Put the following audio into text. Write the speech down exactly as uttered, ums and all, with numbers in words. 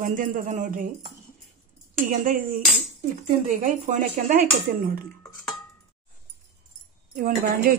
ಒಂದಿಂದದ ನೋಡ್ರಿ. ಈಗಿಂದ ಇಕ್ತೀನಿ ರೀ. ಈಗ ಈ ಫೋನ್ ಹಾಕ್ಯಂದ ಹಾಕೋತೀನಿ ನೋಡ್ರಿ. ಈಗ ಒಂದು ಬಾಣಲಿ.